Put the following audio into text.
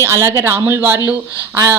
అలాగే రాముల వార్లు.